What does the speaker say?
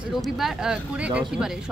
রবিবার করে কি বলে।